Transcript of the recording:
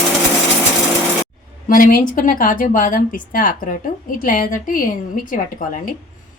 మనం వేయించుకున్న కాజు, బాదం, పిస్తా, అక్రోటు ఇట్లా అయ్యేటట్టు మిక్సీ పట్టుకోవాలండి.